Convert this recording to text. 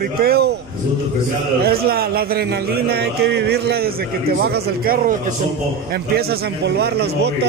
Jaripeo es la adrenalina, hay que vivirla desde que te bajas del carro, que te empiezas a empolvar las botas.